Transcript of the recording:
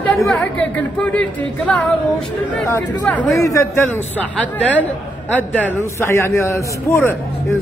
Llan waḥed deg lpulitik, leɛruc, llan kul waḥed. Wi d addal n ṣṣeḥ, addal n ṣṣeḥ, yeɛni sport.